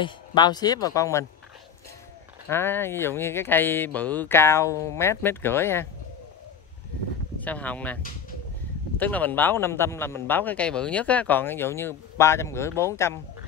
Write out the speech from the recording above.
Bao ship bà con mình. Đó, ví dụ như cái cây bự cao mét, mét rưỡi ha. Sao hồng nè. Tức là mình báo 500 là mình báo cái cây bự nhất á, còn ví dụ như 350, 400.